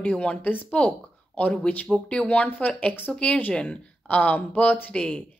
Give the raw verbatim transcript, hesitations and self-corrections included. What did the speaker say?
Do you want this book? Or which book do you want for X occasion? Um, birthday,